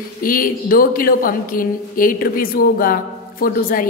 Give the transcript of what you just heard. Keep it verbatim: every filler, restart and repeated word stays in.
ये दो kilo pumpkin eight rupees होगा, four to jar.